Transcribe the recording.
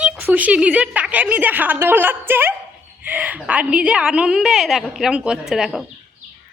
কি খুশি, নিজের টাকে নিজে হাত বোলাচ্ছে আর নিজে আনন্দে দেখো কিরম করছে দেখো।